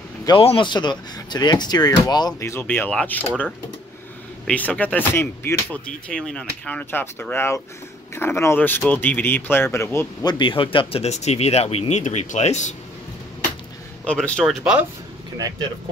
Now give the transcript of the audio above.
Go almost to the exterior wall. These will be a lot shorter, but you still got that same beautiful detailing on the countertops throughout. Kind of an older school DVD player, but it would be hooked up to this TV that we need to replace. A little bit of storage above, connected of